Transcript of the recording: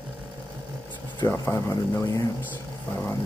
It's about 500 milliamps, 500.